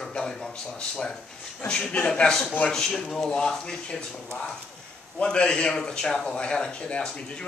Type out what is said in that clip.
Her belly bumps on a sled. And she'd be the best sport. She'd roll off. We kids would laugh. One day here at the chapel, I had a kid ask me, did you